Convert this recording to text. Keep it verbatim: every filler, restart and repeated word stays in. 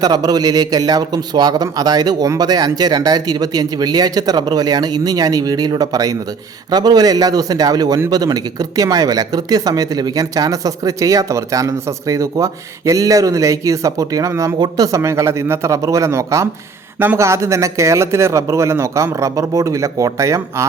Rubber വിലയിലേക്ക് എല്ലാവർക്കും സ്വാഗതം. അതായത് ഒമ്പത് അഞ്ച് രണ്ടായിരത്തി ഇരുപത്തി അഞ്ച് വെള്ളിയാഴ്ചത്തെ റബ്ബർ വിലയാണ് ഇന്ന് ഞാൻ ഈ വീഡിയോയിലൂടെ പറയുന്നത്. റബ്ബർ വില എല്ലാ ദിവസവും രാവിലെ ഒൻപത് മണിക്ക് കൃത്യമായ വില കൃത്യസമയത്ത് ലഭിക്കാൻ ചാനൽ സബ്സ്ക്രൈബ് ചെയ്യാത്തവർ ചാനൽ ഒന്ന് സബ്സ്ക്രൈബ് ചെയ്ത് നോക്കുക. എല്ലാവരും ഒന്ന് ലൈക്ക് ചെയ്ത് സപ്പോർട്ട് ചെയ്യണം. നമുക്ക് ഒട്ടും സമയം കളയാതെ ഇന്നത്തെ റബ്ബർ വില നോക്കാം. നമുക്ക് ആദ്യം തന്നെ കേരളത്തിലെ റബ്ബർ വില നോക്കാം. റബ്ബർ ബോർഡ് വില കോട്ടയം.